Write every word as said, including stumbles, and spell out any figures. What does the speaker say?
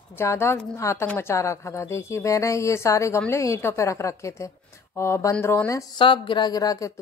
ज़्यादा आतंक मचा रखा था। देखिए मैंने ये सारे गमले ईंटों पे रख रखे थे और बंदरों ने सब गिरा गिरा के।